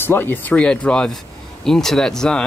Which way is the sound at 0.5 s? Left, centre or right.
Centre.